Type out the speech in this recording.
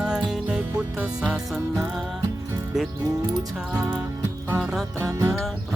ในพุทธศาสนา เด็ดบูชาพระรัตนต